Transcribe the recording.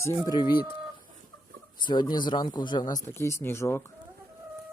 Всім привіт! Сьогодні зранку вже в нас такий сніжок.